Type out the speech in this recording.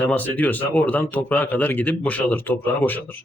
Temas ediyorsa oradan toprağa kadar gidip boşalır. Toprağa boşalır.